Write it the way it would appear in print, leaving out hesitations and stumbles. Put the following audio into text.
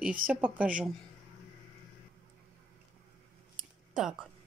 И все покажу. Так.